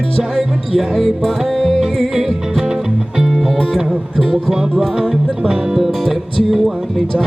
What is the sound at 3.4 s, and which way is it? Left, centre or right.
Music, centre.